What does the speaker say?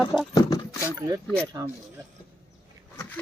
કંઈક લેતી આય સાંભળો.